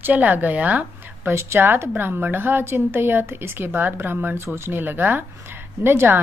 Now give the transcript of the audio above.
चला गया। पश्चात ब्राह्मणः अचिन्तयत्, इसके बाद ब्राह्मण सोचने लगा, न।